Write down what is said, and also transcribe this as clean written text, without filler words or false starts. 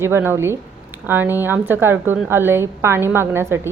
बनवली आणि आमचं कार्टून आलं आहे पाणी मागण्यासाठी.